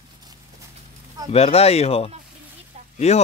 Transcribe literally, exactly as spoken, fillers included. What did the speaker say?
¿Verdad, hijo? Hijo.